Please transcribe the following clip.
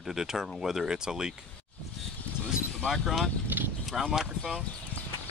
To determine whether it's a leak. So this is the Micron ground microphone.